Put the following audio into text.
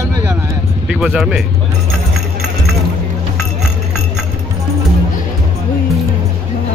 में जाना है। Big Bazaar में।